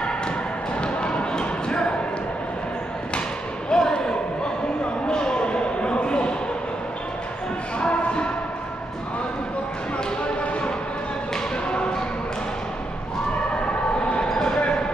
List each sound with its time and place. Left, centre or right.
0.7 s basketball bounce: left
3.7 s basketball bounce: centre
5.0 s a sound: left
7.8 s music: left
10.2 s basketball bounce: left
13.9 s a sound: left
14.3 s basketball bounce: centre